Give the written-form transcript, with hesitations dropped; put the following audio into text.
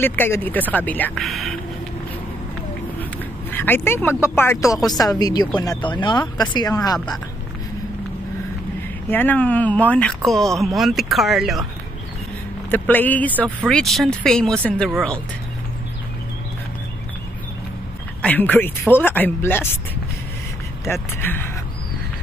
Ulit kayo dito sa kabila. I think magpa-part 2 ako sa video ko na to, no? Kasi ang haba. Yan ang Monaco, Monte Carlo. The place of rich and famous in the world. I'm grateful, I'm blessed that